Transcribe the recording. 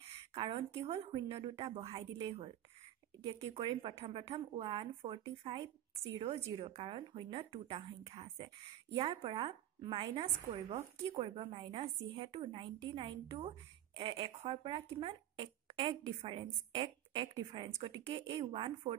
কাৰণ কি হ'ল? শূন্য দুটা বহাই দিলেই হ'ল। এতিয়া কি কৰিম? প্ৰথম প্ৰথম 14500, কাৰণ শূন্য দুটা সংখ্যা আছে। ইয়াৰ পৰা মাইনাছ কৰিব। কি কৰিব মাইনাছ? যিহেতু 99টো 100ৰ পৰা কিমান? এক ডিফাৰেঞ্চ, এক ডিফাৰেঞ্চ। গতিকে এই ওৱান ফ'ৰ।